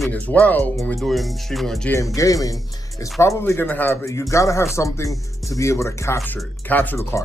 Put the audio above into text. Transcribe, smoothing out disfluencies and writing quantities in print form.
As well, when we're doing streaming on GM Gaming, it's probably gonna have, you gotta have something to be able to capture the card.